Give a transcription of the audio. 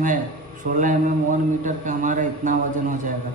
है, 16 mm 1 metre का हमारा इतना वजन हो जाएगा।